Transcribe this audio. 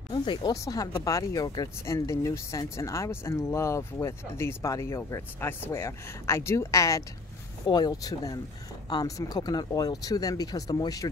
Oh, they also have the body yogurts in the new scents, and I was in love with these body yogurts, I swear. I do add oil to them, some coconut oil to them, because the moisture